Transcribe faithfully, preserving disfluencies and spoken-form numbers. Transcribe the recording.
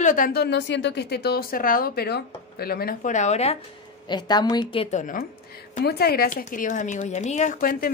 Por lo tanto, no siento que esté todo cerrado, pero por lo menos por ahora está muy quieto, ¿no? Muchas gracias, queridos amigos y amigas. Cuéntenme.